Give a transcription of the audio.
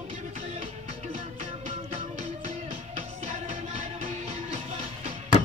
Give it to you. 'Cause Uptown Funk don't give it to you. Saturday night and we in the spot.